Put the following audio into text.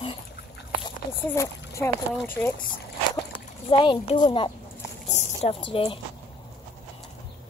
This isn't trampoline tricks, because I ain't doing that stuff today.